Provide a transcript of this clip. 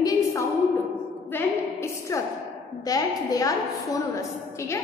Sound when struck that they are sonorous, ठीक है।